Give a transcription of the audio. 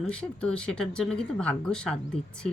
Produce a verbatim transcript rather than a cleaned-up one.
মানুষের, তো সেটার জন্য কিন্তু ভাগ্য সাথ দিচ্ছিল।